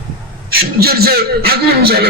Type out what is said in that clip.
সূর্যের যে আগুন জ্বলে।